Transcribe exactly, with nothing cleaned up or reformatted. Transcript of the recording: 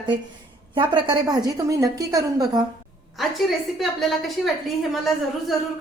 ह्या प्रकारे भाजी तुम्ही नक्की करून बघा. आजची रेसिपी आपल्याला कशी वाटली हे मला जरूर जरूर.